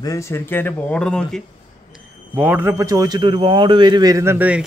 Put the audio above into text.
ഇത് ശരിക്കും അതിന്റെ ബോർഡർ നോക്കി, ബോർഡർ ഇപ്പൊ ചോദിച്ചിട്ട് ഒരുപാട് പേര് വരുന്നുണ്ട്.